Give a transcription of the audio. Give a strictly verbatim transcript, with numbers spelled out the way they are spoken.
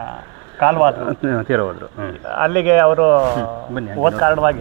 ಕಾಲವಾದರು. ತೀರ ಹೋದ್ರು. ಹ್ಮ್. ಅಲ್ಲಿಗೆ ಅವರು ಬನ್ನಿ. ಹೋದ ಕಾರಣವಾಗಿ.